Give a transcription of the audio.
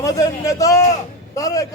আমাদের নেতা তারেক।